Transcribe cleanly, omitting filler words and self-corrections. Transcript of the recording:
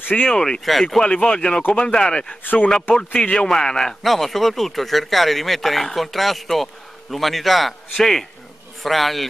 Signori, certo, i quali vogliono comandare su una poltiglia umana. No, ma soprattutto cercare di mettere in contrasto l'umanità, sì, fra il